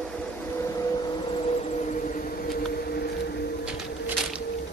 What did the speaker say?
(no speech)